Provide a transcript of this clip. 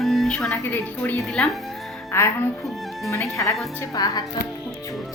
সোনাকে রেডি করিয়ে দিলাম, আর এখন খুব মানে খেলা করছে, পা হাত পা খুব ছুটছে।